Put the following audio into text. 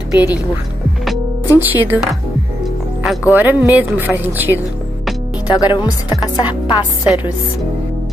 Perigo. Sentido. Agora mesmo faz sentido. Então agora vamos tentar caçar pássaros.